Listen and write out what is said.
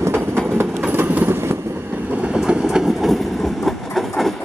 (no speech)